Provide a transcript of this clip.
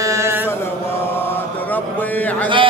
صلوات ربي عليه.